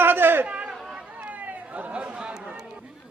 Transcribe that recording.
Mahadev.